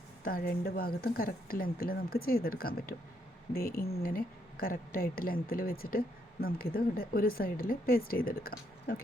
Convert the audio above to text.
രണ്ട് ഭാഗത്തും കറക്റ്റ് ലെങ്ത്തിൽ നമുക്ക് ചെയ്തെടുക്കാൻ പറ്റും. ഇത് ഇങ്ങനെ കറക്റ്റായിട്ട് ലെങ്ത്തിൽ വെച്ചിട്ട് നമുക്കിത് ഇവിടെ ഒരു സൈഡിൽ പേസ്റ്റ് ചെയ്തെടുക്കാം. ഓക്കെ.